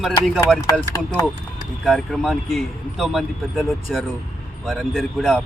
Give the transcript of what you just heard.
స్మరణీయంగా వారిని తలుచుకుంటూ ఈ కార్యక్రమానికి ఎంతోమంది పెద్దలు వచ్చారు. వారందరికీ కూడా.